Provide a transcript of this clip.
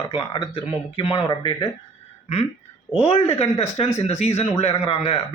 இருக்கலாம். அடுத்து ரொம்ப முக்கியமான ஒரு update, old contestants இந்த சீசன் உள்ளே இறங்குறாங்க.